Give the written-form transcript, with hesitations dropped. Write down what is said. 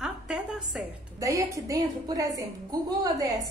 Até dar certo. Daí aqui dentro, por exemplo, Google ADS.